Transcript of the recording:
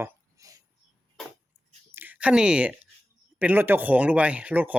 คันนี้เป็นรถเจ้าของหรือว่ารถของ